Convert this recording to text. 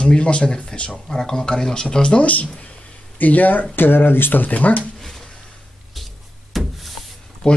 Mismos en exceso. Ahora colocaré los otros dos y ya quedará listo el tema. Pues